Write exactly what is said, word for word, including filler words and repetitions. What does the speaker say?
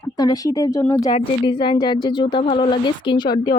আপনারা শীতের জন্য যার যে ডিজাইন, যার যে জুতা ভালো লাগে স্ক্রিনশট দিয়ে।